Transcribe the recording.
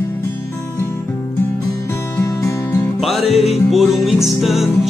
Parei por um instante.